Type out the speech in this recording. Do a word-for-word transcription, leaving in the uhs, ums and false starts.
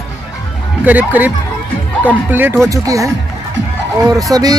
करीब करीब कंप्लीट हो चुकी है और सभी।